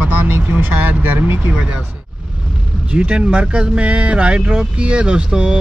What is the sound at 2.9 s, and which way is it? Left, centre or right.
Speech, right.